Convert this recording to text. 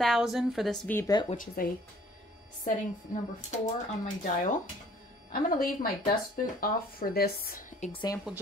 1,000 for this V-bit, which is a setting number 4 on my dial. I'm going to leave my dust boot off for this example.